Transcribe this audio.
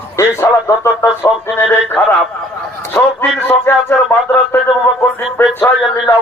এই শালা দত্তটা সব দিনের খারাপ, সব দিন সঙ্গে আছে মাদ্রাস থেকে বাবা কোন দিন পেছাইয়া লীলা।